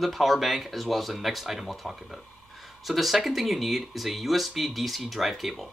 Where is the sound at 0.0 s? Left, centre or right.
Centre.